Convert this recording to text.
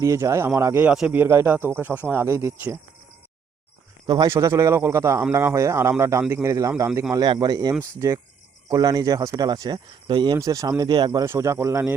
দিয়ে যায়। আমার আগেই আছে বিয়ের গাড়িটা, তো ওকে সবসময় আগেই দিচ্ছে। তো ভাই সোজা চলে গেল কলকাতা আমডাঙ্গা হয়ে, আর আমরা ডান দিক মেরে দিলাম। ডান দিক মারলে একবারে এইমস যে কল্যাণী যে হসপিটাল আছে, তো এইমসের সামনে দিয়ে একবারে সোজা কল্যাণীর।